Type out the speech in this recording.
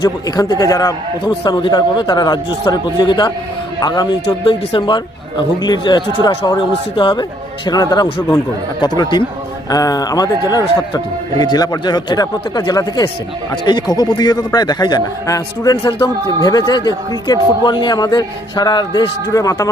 এখান থেকে যারা প্রথম স্থান অধিকার করবে তারা রাজ্য স্তরের প্রতিযোগিতা আগামী 14ই ডিসেম্বর হুগলির চুঁচুড়া শহরে অনুষ্ঠিত হবে, সেখানে তারা অংশগ্রহণ করবে। আর কতগুলো টিম? আমাদের জেলার 7টা টিম। এটা কি জেলা পর্যায়ে হচ্ছে? এটা প্রত্যেকটা জেলা থেকে এসছেন। আচ্ছা, এই যে খোখো প্রতিযোগিতা তো প্রায় দেখাই যায় না। স্টুডেন্টস একদম ভেবেছে যে ক্রিকেট ফুটবল নিয়ে আমাদের সারা দেশ জুড়ে মাতামাতি।